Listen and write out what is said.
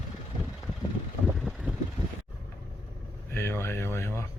Eyvah eyvah eyvah.